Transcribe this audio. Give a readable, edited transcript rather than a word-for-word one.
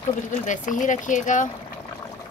तो बिल्कुल वैसे ही रखिएगा।